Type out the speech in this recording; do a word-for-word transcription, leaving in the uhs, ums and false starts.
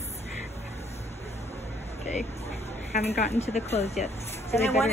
Okay. I haven't gotten to the clothes yet, so they better.